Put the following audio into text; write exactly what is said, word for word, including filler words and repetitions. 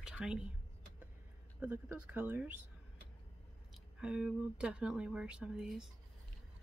Tiny. But look at those colors. I will definitely wear some of these.